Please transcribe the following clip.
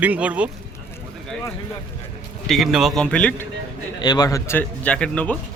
করবো, টিকিট নেওয়া কমপ্লিট। এবার হচ্ছে জ্যাকেট নেবো।